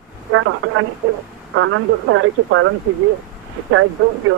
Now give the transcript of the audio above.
कानून के दायरे के पालन कीजिए, चाहे जो भी हो।